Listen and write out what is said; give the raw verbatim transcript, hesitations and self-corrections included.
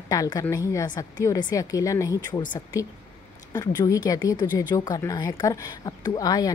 टाल कर नहीं जा सकती और इसे अकेला नहीं छोड़ सकती। और जूही कहती है तुझे जो करना है कर, अब तू आ या।